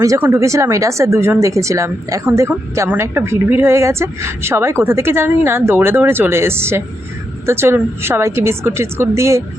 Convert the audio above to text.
আমি যখন ঢুকেছিলাম এই রাস্তায় দুজন দেখেছিলাম, এখন দেখুন কেমন একটা ভিড় ভিড় হয়ে গেছে। সবাই কোথা থেকে জানি না দৌড়ে দৌড়ে চলে এসছে। তো চলুন সবাইকে বিস্কুট টিস্কুট দিয়ে।